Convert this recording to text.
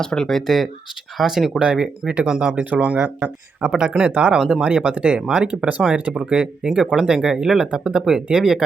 Hospital போய்த்து Hasini கூட வீட்டுக்கு வந்தோம் அப்படின்னு சொல்லுவாங்க. அப்போ டக்குன்னு தாரா வந்து மாரியை பார்த்துட்டு, மாரிக்கு பிரசவம் ஆயிடுச்சு பொருக்கு, எங்கே குழந்தை எங்கே? இல்லை இல்லை, தப்பு தப்பு, தேவி அக்கா.